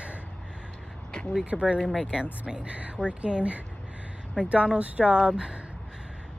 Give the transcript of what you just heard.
We could barely make ends meet. Working McDonald's job.